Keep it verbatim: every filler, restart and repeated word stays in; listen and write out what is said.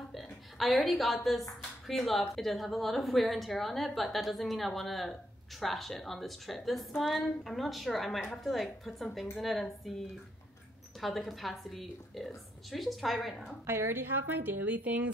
Happen. I already got this pre-loved. It does have a lot of wear and tear on it, but that doesn't mean I want to trash it on this trip. This one, I'm not sure. I might have to like put some things in it and see how the capacity is. Should we just try it right now? I already have my daily things.